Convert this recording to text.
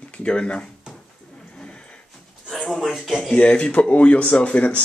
You can go in now. I almost get it. Yeah, if you put all yourself in at the